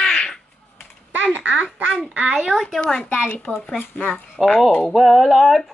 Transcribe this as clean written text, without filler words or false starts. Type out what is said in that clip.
Then I also want Daddy for Christmas. Oh, well, I